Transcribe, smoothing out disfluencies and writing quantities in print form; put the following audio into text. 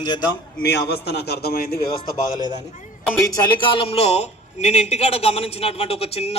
చేద్దాం. మీ అవస్థ నాకు అర్థమైంది, వ్యవస్థ బాగలేదని. ఈ చలికాలంలో నేను ఇంటికాడ గమనించినటువంటి ఒక చిన్న